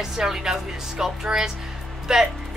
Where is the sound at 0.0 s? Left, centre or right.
Centre.